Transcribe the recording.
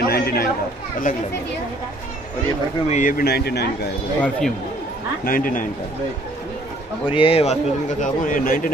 99 का अलग अलग है। और ये परफ्यूम है, ये भी 99 का है। परफ्यूम 99 का। और ये वॉश बेसिन का साबुन, ये 99।